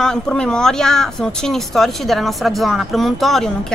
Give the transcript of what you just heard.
Un promemoria, sono cenni storici della nostra zona, Promontorio, nonché